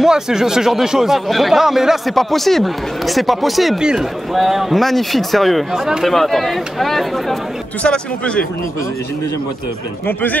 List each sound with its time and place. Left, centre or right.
0.0 s speech: centre